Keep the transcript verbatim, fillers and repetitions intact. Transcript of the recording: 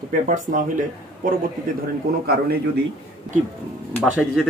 তো পেপারস না হলে পরবর্তীতে ধরেন কোনো কারণে যদি কি বাসায় যেতে।